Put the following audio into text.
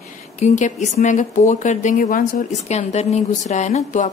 क्योंकि आप इसमें अगर पोर कर देंगे वंस और इसके अंदर नहीं घुस रहा है ना, तो।